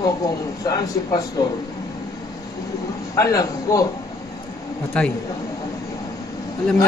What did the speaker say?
Mo kung saan si Pastor, alam ko. Patay. Alam niya.